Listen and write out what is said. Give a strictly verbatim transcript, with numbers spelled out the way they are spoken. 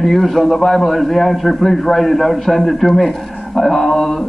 Use on the Bible has the answer, please write it out, send it to me. I'll